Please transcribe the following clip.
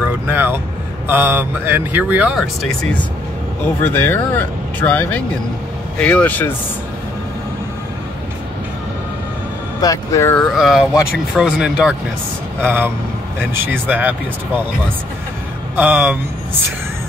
Road now. And here we are. Stacy's over there driving, and Ailish is back there watching Frozen in Darkness. And she's the happiest of all of us.